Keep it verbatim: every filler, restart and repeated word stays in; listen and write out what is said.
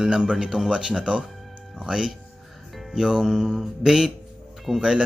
Number nitong watch na to. Okay? Yung date kung kailan.